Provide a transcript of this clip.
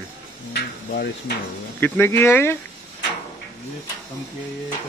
बारिश में हो गया। कितने की है ये? ये कम की है ये।